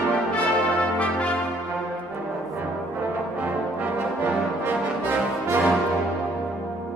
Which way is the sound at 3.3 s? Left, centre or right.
Right.